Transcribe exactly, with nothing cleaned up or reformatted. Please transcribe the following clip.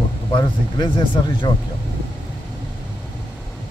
Do bairro dos Ingleses é essa região aqui, ó.